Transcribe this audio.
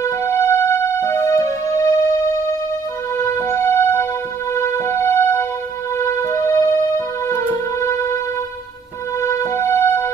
(no speech)